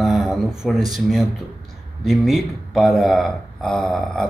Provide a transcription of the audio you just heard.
No fornecimento de milho para a